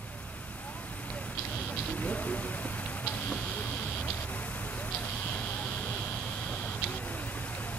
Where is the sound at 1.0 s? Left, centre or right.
Centre.